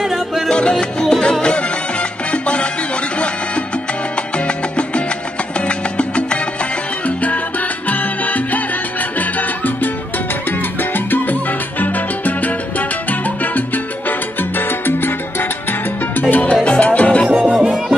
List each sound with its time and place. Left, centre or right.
0.5 s music: centre
2.3 s music: left
5.7 s music: left
10.8 s salsa music: left
14.9 s salsa music: left
16.2 s salsa music: left
16.6 s music: left
17.3 s music: right
17.6 s music: centre